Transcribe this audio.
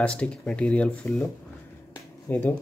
Plastic material full ಇದು.